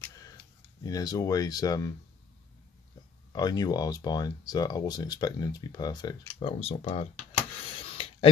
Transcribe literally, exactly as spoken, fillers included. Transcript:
You know, there's always, um, I knew what I was buying, so I wasn't expecting them to be perfect. That one's not bad.